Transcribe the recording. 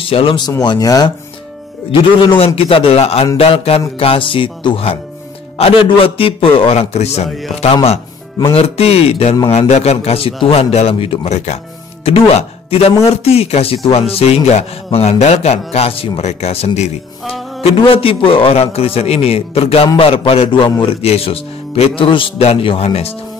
Shalom semuanya. Judul renungan kita adalah Andalkan Kasih Tuhan. Ada dua tipe orang Kristen. Pertama, mengerti dan mengandalkan kasih Tuhan dalam hidup mereka. Kedua, tidak mengerti kasih Tuhan sehingga mengandalkan kasih mereka sendiri. Kedua tipe orang Kristen ini tergambar pada dua murid Yesus, Petrus dan Yohanes.